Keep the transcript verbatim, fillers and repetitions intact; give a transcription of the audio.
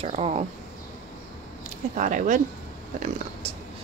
After all. I thought I would, but I'm not.